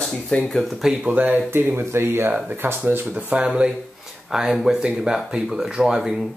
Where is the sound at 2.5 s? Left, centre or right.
Right.